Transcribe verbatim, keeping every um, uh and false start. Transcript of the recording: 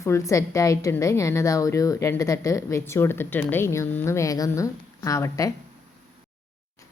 Full സെറ്റായിട്ടുണ്ട്. ഞാനത് ആ ഒരു രണ്ട് തട്ട് വെച്ച് കൊടുത്തിട്ടുണ്ട്. ഇനി ഒന്ന് വേഗം ഒന്ന് ആവട്ടെ.